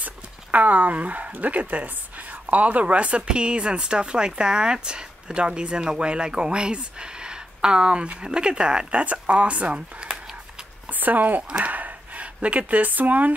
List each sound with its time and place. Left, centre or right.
0.0 s speech: right
10.9 s speech: right